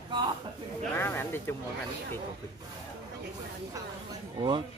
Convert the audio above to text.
Má mày ảnh đi chung mà ảnh kỳ cục. Ủa?